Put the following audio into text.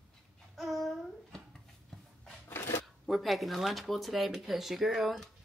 We're packing the Lunchable today because your girl